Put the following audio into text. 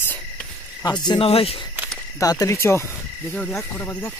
আসছে না ভাই, তাড়াতাড়ি চ। দেখে দেখ কটা বাজে দেখ।